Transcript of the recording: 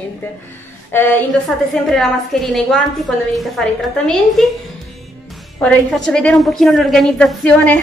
Indossate sempre la mascherina e i guanti quando venite a fare i trattamenti. Ora vi faccio vedere un pochino l'organizzazione.